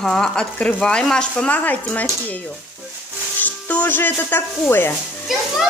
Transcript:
Ага, открывай, Маш, помогай Тимофею. Что же это такое?